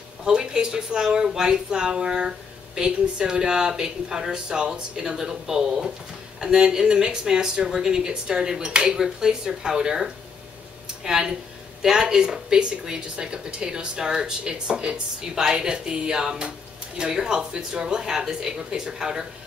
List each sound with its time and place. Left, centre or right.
0.2 s speech: centre